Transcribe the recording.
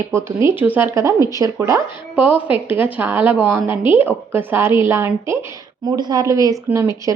అయిపోతుంది. చూసారు కదా, మిక్చర్ కూడా పర్ఫెక్ట్గా చాలా బాగుందండి. ఒక్కసారి ఇలా అంటే 3 సార్లు వేసుకున్న మిక్చర్.